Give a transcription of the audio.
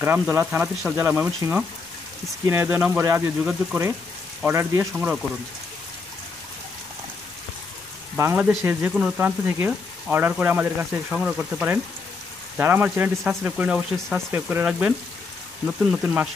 গ্রামদোলা, থানা ত্রিশাল, জেলা ময়মনসিংহ। স্ক্রিনে দেওয়া নম্বরে আজই যোগাযোগ করে অর্ডার দিয়ে সংগ্রহ করুন। বাংলাদেশের যে কোনো প্রান্ত থেকে অর্ডার করে আমাদের কাছে সংগ্রহ করতে পারেন। যারা আমার চ্যানেলটি সাবস্ক্রাইব করেন অবশ্যই সাবস্ক্রাইব করে রাখবেন নতুন নতুন মাছ।